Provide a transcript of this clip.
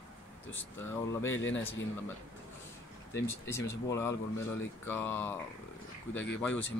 Just olla veel enesekindlam, et esimese poole algul meil oli ikka kuidagi vajusime.